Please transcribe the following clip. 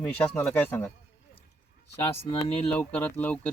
तुम्ही शासनाला काय सांगाल? शासनाने लवकरात लवकर.